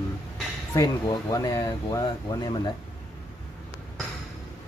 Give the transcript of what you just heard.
Fan của anh em mình đấy.